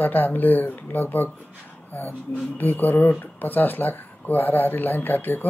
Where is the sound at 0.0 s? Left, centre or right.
Left.